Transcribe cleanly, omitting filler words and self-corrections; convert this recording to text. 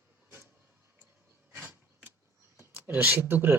এটা সিদ্ধ করে।